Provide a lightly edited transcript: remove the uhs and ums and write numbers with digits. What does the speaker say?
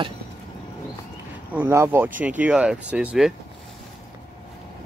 Vamos dar uma voltinha aqui, galera, pra vocês verem.